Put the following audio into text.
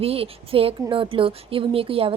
ఇవి ఫేక్ నోట్లు. ఇవి మీకు ఎవరు.